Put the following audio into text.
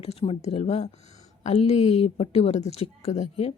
Attach ಮಾಡ್ತೀರಲ್ವ, ಅಲ್ಲಿ ಪಟ್ಟಿ ಬರುತ್ತೆ ಚಿಕ್ಕದಾಗಿ.